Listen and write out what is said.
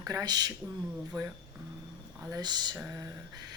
Кращі умови, але ж.